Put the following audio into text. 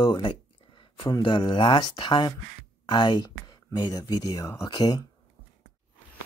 Like from the last time I made a video, okay?